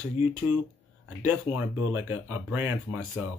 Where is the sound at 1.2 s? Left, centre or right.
Centre.